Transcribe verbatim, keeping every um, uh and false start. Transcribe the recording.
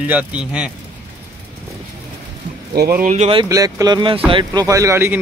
जाती हैं। ओवरऑल जो भाई ब्लैक कलर में साइड प्रोफाइल गाड़ी की।